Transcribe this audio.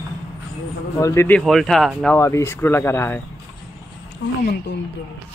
Already whole था, now अभी screw लगा रहा है।